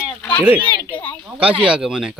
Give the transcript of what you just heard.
ഇട് കാശിയാക്ക് മോനെ.